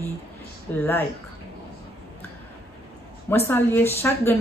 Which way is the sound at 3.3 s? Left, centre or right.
Centre.